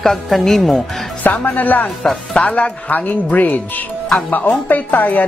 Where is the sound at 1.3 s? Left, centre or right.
Left.